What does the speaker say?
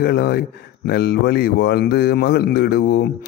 நல்வழி வாழ்ந்து மகிழ்ந்திடுவோம்.